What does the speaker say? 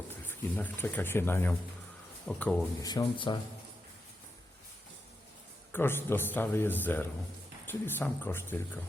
W Chinach czeka się na nią około miesiąca. Koszt dostawy jest zero, czyli sam koszt tylko.